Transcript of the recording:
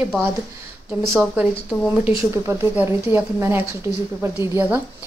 के बाद जब मैं सर्व कर रही थी तो वो मैं टिश्यू पेपर पे कर रही थी या फिर मैंने extra tissue paper दे दिया था।